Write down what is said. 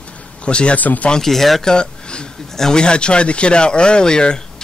Of course, he had some funky haircut. And we had tried the kid out earlier.